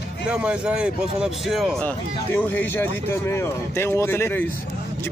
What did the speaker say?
Não, mas aí, posso falar pra você, ó. Tem um Rage ali também, ó. Tem um outro ali? 3. De